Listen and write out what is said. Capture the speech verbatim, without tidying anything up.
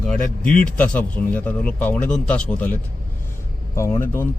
गाड्या दीड तासापासून, म्हणजे आता जवळ पावणे दोन तास होत आलेत, पावणे दोन.